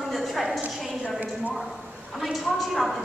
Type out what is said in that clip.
That threatened to change every tomorrow. I'm going to talk to you about the